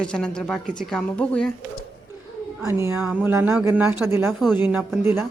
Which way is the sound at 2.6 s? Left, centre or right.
Centre.